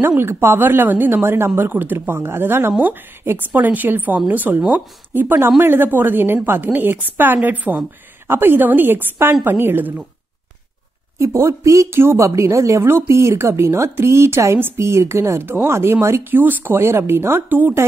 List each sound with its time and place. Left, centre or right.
0.2 s a woman's voice: right
11.1 s speech: right
12.0 s a woman's voice: right